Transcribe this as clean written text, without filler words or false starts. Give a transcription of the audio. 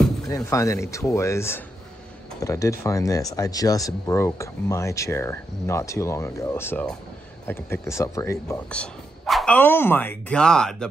I didn't find any toys, but I did find this. I just broke my chair not too long ago, so I can pick this up for $8. Oh my God, the